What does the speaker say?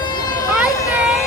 Hi.